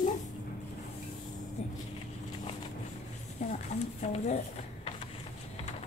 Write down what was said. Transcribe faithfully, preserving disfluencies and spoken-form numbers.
Gonna unfold it.